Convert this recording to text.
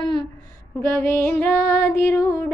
गवेन्द्राधिरूढं।